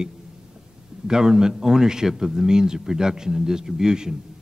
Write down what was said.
Government ownership of the means of production and distribution.